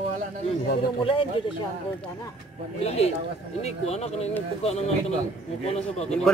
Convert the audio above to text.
Pero mulain jud siya ang gold ana. Dili, ini ko anak na ini puga na nga kanang mukuha na sa ba.